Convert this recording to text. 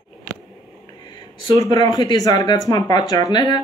Սուր բրոնխիտի զարգացման պատճառները։